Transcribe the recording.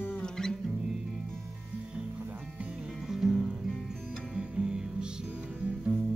(no speech)